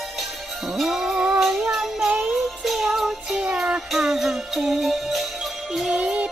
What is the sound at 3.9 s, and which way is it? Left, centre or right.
Music, centre.